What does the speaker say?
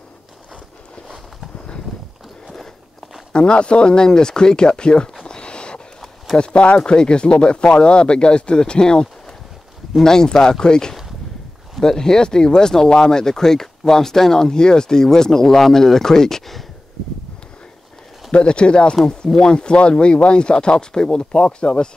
I'm not sure the name of this creek up here, because Fire Creek is a little bit farther up. It goes to the town named Fire Creek. But here's the original alignment of the creek. What I'm standing on here is the original alignment of the creek. But the 2001 flood rearranged, I talked to people at the Park Service.